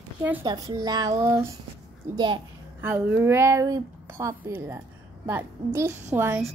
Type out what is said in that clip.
Here's the flowers that are very popular, but this one's